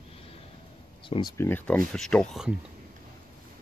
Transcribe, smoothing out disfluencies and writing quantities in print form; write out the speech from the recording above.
Sonst bin ich dann verstochen.